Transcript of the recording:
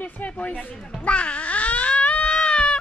This way, boys.